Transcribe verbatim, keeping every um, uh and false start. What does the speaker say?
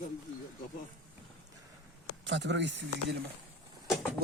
Fatih bırak, biz gidelim.